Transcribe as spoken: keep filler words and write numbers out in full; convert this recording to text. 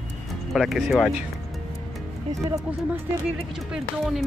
Para que se vaya. Esta es la cosa más terrible que yo, perdóneme.